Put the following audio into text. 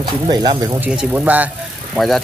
975 709 943. Ngoài ra.